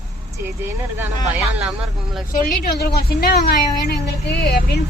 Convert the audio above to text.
J ஜேன்னு இருக்கு. ஆனா பயம் இல்லாம இருக்கும் உங்களுக்கு. சொல்லிட்டு வந்திருக்கோம், சின்ன வெங்காயம் வேணும் எங்களுக்கு அப்படின்னு.